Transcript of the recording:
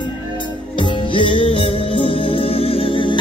Yeah.